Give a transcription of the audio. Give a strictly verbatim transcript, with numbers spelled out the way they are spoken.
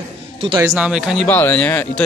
Tutaj znamy kanibale, nie? I to